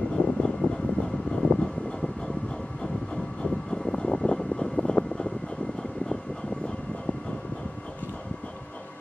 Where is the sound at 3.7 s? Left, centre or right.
Centre.